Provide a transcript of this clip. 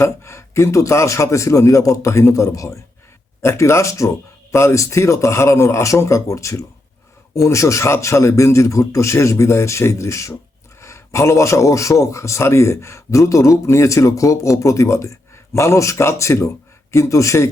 কিন্তু তার সাথে ছিল নিরাপত্তাহীনতার ভয়। একটি রাষ্ট্র তার স্থিরতা হারানোর আশঙ্কা করছিল। 1907 সালে বেনজির ভুট্টো শেষ বিদায়ের সেই দৃশ্য ভালোবাসা ও শোক ছাড়িয়ে দ্রুত রূপ নিয়েছিল ক্ষোভ ও প্রতিবাদে। মানুষ কাঁদছিল, কিন্তু সেই